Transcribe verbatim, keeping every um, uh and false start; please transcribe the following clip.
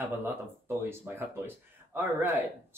Have a lot of toys by Hot Toys. All right.